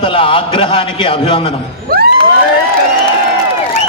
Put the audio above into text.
ఆగ్రహానికి అభివందనం.